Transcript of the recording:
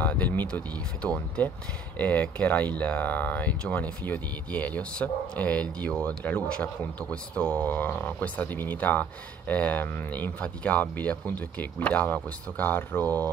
Del mito di Fetonte, che era il giovane figlio di Helios, il dio della luce, appunto questa divinità infaticabile, appunto, che guidava questo carro